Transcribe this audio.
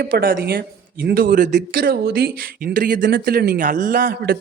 படாதீங்க. இந்த ஒரு திக்கரை ஓதி இன்றைய தினத்தில் நீங்கள் அல்லாஹ்விடத்தில்.